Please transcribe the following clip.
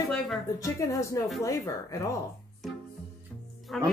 Flavor. The chicken has no flavor at all.